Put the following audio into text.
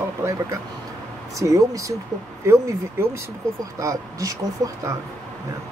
Pra lá e pra cá. Assim, eu me sinto confortável, desconfortável, né?